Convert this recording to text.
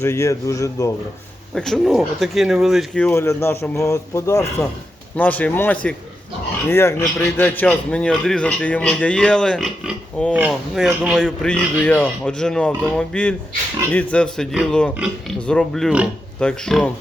Є дуже добре. Так що, ну, отакий невеличкий огляд нашого господарства, наш Масік. Ніяк не прийде час мені одрізати йому яєли. О, ну я думаю, приїду я, оджену автомобіль і це все діло зроблю. Так що.